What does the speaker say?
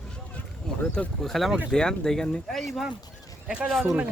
ওরে তো খালি আমাকে দেন দেখেন নি। শুরু।